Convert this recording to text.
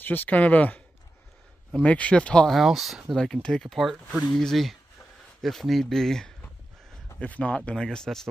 It's just kind of a makeshift hothouse that I can take apart pretty easy if need be. If not, then I guess that's the